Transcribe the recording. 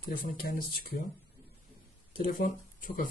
Telefonun kendisi çıkıyor. Telefon çok hafif.